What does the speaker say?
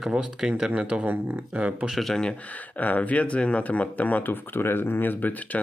Ciekawostkę internetową, poszerzenie wiedzy na temat tematów, które niezbyt często.